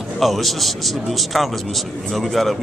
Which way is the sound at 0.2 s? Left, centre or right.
Centre.